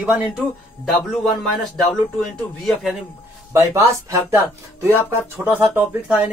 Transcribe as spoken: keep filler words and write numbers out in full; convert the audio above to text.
One into W one minus W two into V F, यानी bypass factor. तो ये आपका छोटा सा टॉपिक था। यानी।